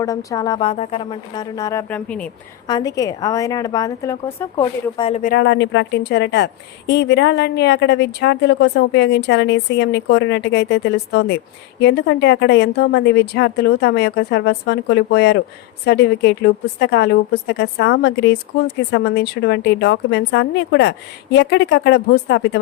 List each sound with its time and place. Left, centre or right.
0.0 s a woman's voice: centre
2.6 s a woman's voice: centre
5.3 s a woman's voice: left